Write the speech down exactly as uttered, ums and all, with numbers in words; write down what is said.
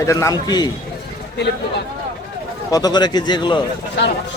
এটার নাম কি? কত করে কেজি এগুলো?